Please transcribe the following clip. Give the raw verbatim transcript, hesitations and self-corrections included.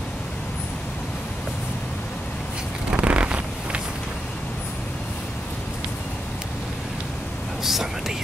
Well, some of these.